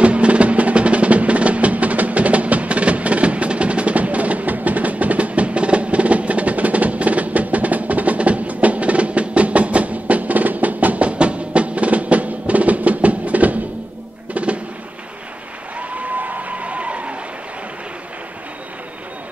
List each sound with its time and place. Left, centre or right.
0.0 s music: right
15.9 s applause: right